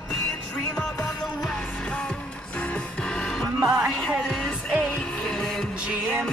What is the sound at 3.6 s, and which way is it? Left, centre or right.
Music, centre.